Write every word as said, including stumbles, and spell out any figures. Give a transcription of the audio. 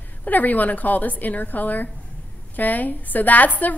Whatever you want to call this inner color. Okay, so that's the